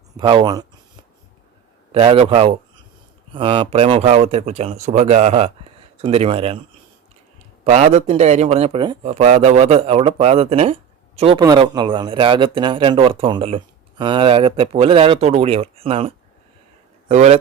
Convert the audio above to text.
ഭാവമാണ്, രാഗഭാവം, ആ പ്രേമഭാവത്തെക്കുറിച്ചാണ്. സുഭഗാഹ സുന്ദരിമാരാണ്. പാദത്തിന്റെ കാര്യം പറഞ്ഞപ്പോൾ പാദവത്, അവിടെ പാദത്തിന് ചുവപ്പ് നിറം എന്നുള്ളതാണ്. രാഗത്തിന് രണ്ടും അർത്ഥമുണ്ടല്ലോ, ആ രാഗത്തെപ്പോലെ രാഗത്തോടു കൂടിയവർ എന്നാണ്. അതുപോലെ.